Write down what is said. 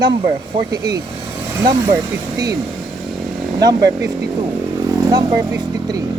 Number 48, number 15, number 52, number 53.